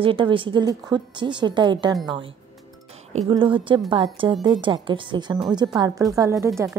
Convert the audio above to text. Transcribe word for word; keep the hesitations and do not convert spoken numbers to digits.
যেটা বেসিক্যালি খুঁজছি সেটা এটা নয়। এগুলো হচ্ছে বাচ্চাদের জ্যাকেট সেকশন। ওই যে পার্পল কালারের জ্যাকেট।